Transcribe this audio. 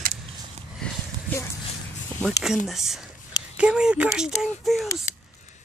Here. Oh my goodness. Give me the gosh dang fuse!